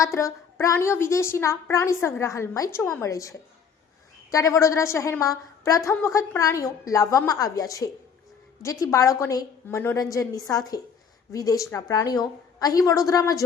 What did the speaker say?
માત્ર પ્રાણીઓ વિદેશીના પ્રાણી સંગ્રહાલયમાં જ જોવા મળે છે, ત્યારે વડોદરા શહેરમાં પ્રથમ વખત પ્રાણીઓ લાવવામાં આવ્યા છે, જેથી બાળકોને મનોરંજનની સાથે વિદેશના પ્રાણીઓ અહીં વડોદરામાં.